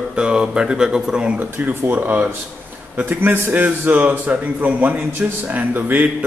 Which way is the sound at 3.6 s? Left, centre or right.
Right.